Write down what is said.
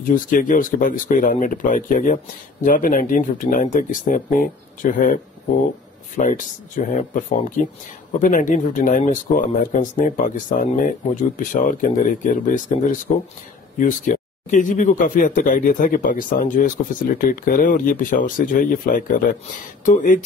Use किया गया और उसके बाद इसको ईरान में डिप्लॉय किया गया, जहाँ पे 1959 तक इसने अपने जो है वो फ्लाइट्स जो हैं परफॉर्म की। और फिर 1959 में इसको अमेरिकन ने पाकिस्तान में मौजूद पेशावर के अंदर एक एयरबेस के अंदर इसको यूज़ किया। केजीबी को काफ़ी हद तक आइडिया था कि पाकिस्तान जो है इसको फैसिलिटेट कर रहा है और ये पेशावर से जो है ये फ्लाई कर रहा है। तो एक